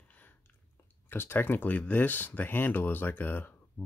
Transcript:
Because technically this, the handle is like a